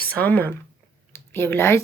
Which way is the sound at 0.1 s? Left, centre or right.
Left.